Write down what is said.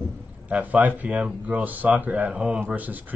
At 5 p.m., girls soccer at home versus